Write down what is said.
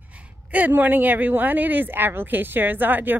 Good morning, everyone. It is Avril K. Scherazard, your